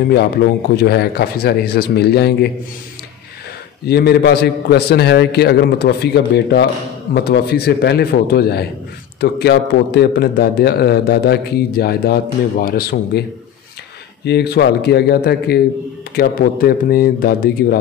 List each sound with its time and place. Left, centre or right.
0.7 s a man's voice: left
3.8 s a man's voice: left
14.2 s a man's voice: left